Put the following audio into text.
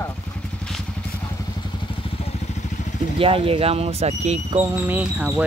Ya llegamos aquí con mi abuelo.